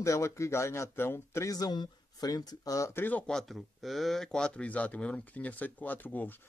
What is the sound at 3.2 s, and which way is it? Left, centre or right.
Speech, centre.